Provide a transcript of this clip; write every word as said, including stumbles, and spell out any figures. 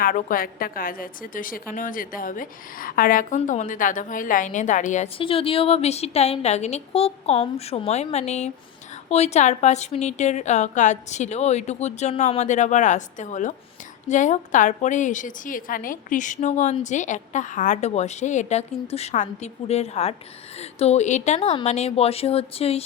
আরও কয়েকটা কাজ আছে, তো সেখানেও যেতে হবে। আর এখন তোমাদের দাদাভাই লাইনে দাঁড়িয়ে আছে, যদিও বা বেশি টাইম লাগেনি, খুব কম সময়, মানে ওই চার পাঁচ মিনিটের কাজ ছিল, ওইটুকুর জন্য আমাদের আবার আসতে হলো। যাই হোক, তারপরে এসেছি এখানে কৃষ্ণগঞ্জে একটা হাট বসে, এটা কিন্তু শান্তিপুরের হাট। তো এটা না মানে বসে হচ্ছে ওই।